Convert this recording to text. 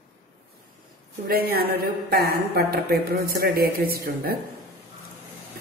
ഇവിടെ ഞാനൊരു pan butter paper വെച്ച് റെഡിയാക്കി വെച്ചിട്ടുണ്ട്.